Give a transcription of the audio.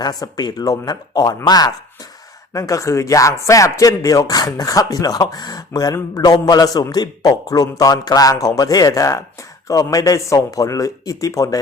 นะ speed ลมนั้นอ่อนมาก นั่นก็คือยางแฟบเช่นเดียวกันนะครับพี่น้องเหมือนลมมรสุมที่ปกคลุมตอนกลางของประเทศฮะก็ไม่ได้ส่งผลหรืออิทธิพลใ